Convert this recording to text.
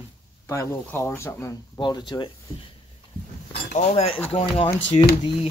Buy a little collar or something and weld it to it. All that is going on to the